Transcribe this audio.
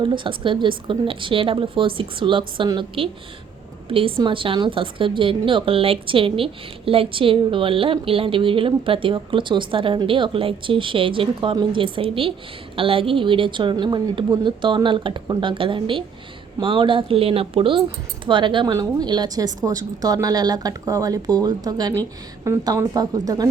Subscribe చేసుకుని next A446 vlogs అని నొక్కి ప్లీజ్ మా ఛానల్ సబ్స్క్రైబ్ చేయండి, ఒక లైక్ చేయండి. లైక్ చేయడం వల్ల ఇలాంటి వీడియోలు ప్రతి ఒక్కరు చూస్తారండి. ఒక లైక్ చేసి, షేర్ చేయండి, కామెంట్ చేసేయండి. అలాగే ఈ వీడియో చూడండి. మన ఇంటి ముందు తోరణాలు కట్టుకుంటాం కదండి. మామిడాకులు లేనప్పుడు త్వరగా మనము ఇలా చేసుకోవచ్చు. తోరణాలు ఎలా కట్టుకోవాలి, పువ్వులతో కానీ మనం తమలపాకులతో కానీ.